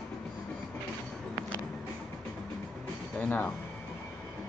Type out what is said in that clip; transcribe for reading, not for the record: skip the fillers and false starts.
Đây nào.